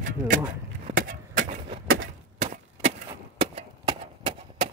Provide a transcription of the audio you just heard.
Two.